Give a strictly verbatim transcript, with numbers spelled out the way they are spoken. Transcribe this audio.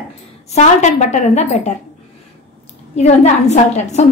Salted butter இருந்தால் better. இது வந்து அன்சால்டட். ஸோ.